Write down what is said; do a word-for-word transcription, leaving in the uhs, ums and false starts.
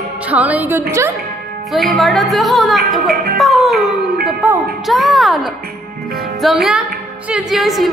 藏了一个针，所以玩到最后呢，就会嘣的爆炸了。怎么样，是惊喜？